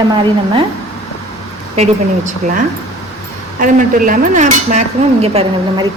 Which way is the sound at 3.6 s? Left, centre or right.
Right.